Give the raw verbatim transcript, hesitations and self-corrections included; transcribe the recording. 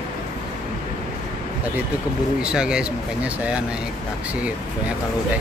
Tadi itu keburu Isya guys, makanya saya naik taksi. Pokoknya kalau udah